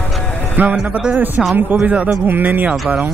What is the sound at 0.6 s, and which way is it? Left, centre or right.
Speech, right.